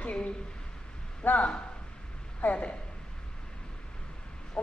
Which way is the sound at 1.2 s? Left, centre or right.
Left.